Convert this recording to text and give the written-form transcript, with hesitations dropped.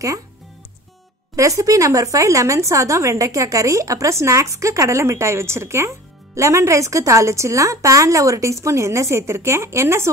Recipe number 5 lemon சாதம், வெண்டைக்காய் கறி, அப்புறம் ஸ்நாக்ஸ்க்கு கடலை மிட்டாய் வச்சுருக்கேன். லெமன் ரைஸ்க்கு தாளிச்சிடலாம். பேனில் ஒரு டீஸ்பூன் எண்ணெய் சேர்த்துருக்கேன். எண்ணெய்.